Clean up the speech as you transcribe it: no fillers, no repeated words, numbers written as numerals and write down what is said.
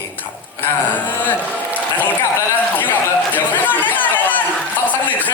งครับ ผมกลับแล้วนะผมกลับแล้วเดี๋ยว ต้องสักหนึ่ง